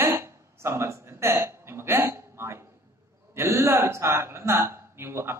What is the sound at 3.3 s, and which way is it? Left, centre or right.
A man's voice, right.